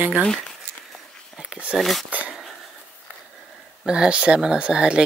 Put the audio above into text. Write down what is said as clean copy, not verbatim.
En gang. Det er ikke så lett. Men her ser man altså, her ligger.